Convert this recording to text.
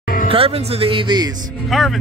Carvins or the EVs? Carvins.